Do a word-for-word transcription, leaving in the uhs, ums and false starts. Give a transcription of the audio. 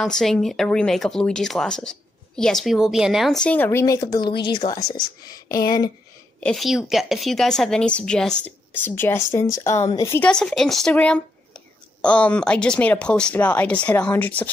Announcing a remake of Luigi's Glasses. Yes, we will be announcing a remake of the Luigi's Glasses. And if you if you guys have any suggest suggestions, um, if you guys have Instagram, um, I just made a post about I just hit a hundred subscribers.